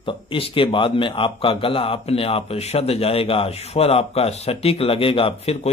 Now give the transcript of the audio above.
तो इसके बाद में आपका गला अपने आप सध जाएगा, स्वर आपका सटीक लगेगा, फिर कोई।